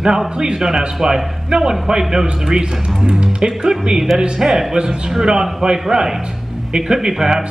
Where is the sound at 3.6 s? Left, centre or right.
Right.